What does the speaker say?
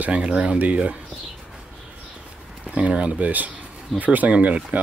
Hanging around the base. The first thing I'm going to,